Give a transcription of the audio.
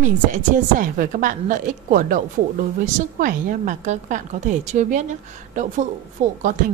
Mình sẽ chia sẻ với các bạn lợi ích của đậu phụ đối với sức khỏe nha, mà các bạn có thể chưa biết nhé. Đậu phụ có thành.